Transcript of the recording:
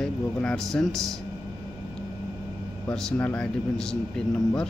Google AdSense personal identification pin number.